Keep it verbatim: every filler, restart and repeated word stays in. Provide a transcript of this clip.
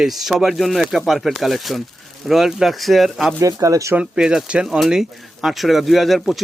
সবার জন্য একটা perfect collection. Royal টাক্সের update collection পেয়ে যাচ্ছেন অনলি আটশো টাকা, দুই হাজার পঁচিশ।